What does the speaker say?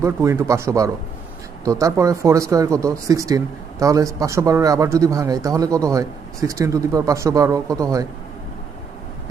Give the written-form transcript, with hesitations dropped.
Power 2 into 512। তো তারপরে four square কত? 16। তাহলে 512-র আবার যদি ভাঙাই, তাহলে কত হয়? 16 to the power 512 কত হয়?